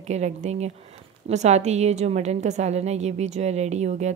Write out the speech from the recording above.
के रख देंगे। और साथ ही ये जो मटन का सालन है ये भी जो है रेडी हो गया।